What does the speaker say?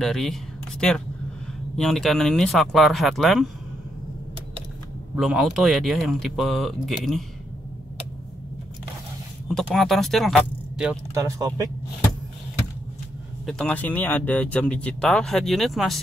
Dari setir yang di kanan ini saklar headlamp, belum auto ya dia yang tipe G ini. Untuk pengaturan setir lengkap, tilt teleskopik. Di tengah sini ada jam digital, head unit masih.